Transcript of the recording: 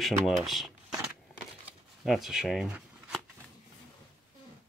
Motionless. That's a shame.